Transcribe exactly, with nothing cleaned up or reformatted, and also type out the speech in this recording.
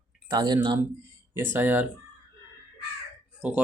তাদের নাম এসআইআর। প্রকল্প।